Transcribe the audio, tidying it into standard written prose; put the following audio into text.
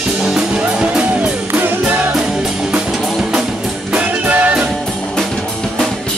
Good love. Good love.